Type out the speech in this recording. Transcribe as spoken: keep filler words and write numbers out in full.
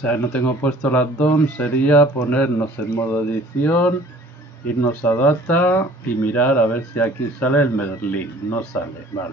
Sea, no tengo puesto el addon, sería ponernos en modo edición, irnos a data y mirar a ver si aquí sale el Merlín. No sale, vale.